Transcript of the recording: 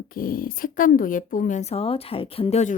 이렇게 색감도 예쁘면서 잘 견뎌줄.